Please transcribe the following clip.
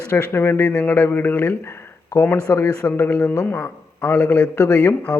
Registration വേണ്ടി നിങ്ങളുടെ വീടുകളിൽ കോമൺ സർവീസ് സെന്ററുകളിൽ നിന്നും ആളുകൾ എത്തുകയും.